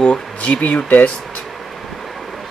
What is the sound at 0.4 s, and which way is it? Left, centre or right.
Speech, left.